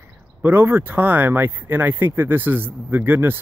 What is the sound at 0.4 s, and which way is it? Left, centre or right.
Speech, right.